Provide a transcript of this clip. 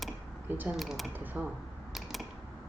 괜찮은 것 같아서.